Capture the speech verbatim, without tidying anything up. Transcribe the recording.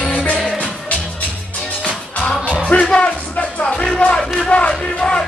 Rewind, selector, rewind, rewind, rewind.